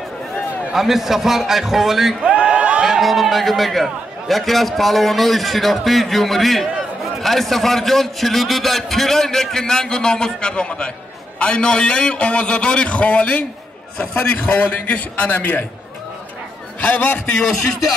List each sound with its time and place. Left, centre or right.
0.7 s a man's voice: centre
2.3 s a sound: right
2.8 s a man's voice: centre; by 15.6 s left
16.8 s a man's voice: left
17.4 s a man's voice: centre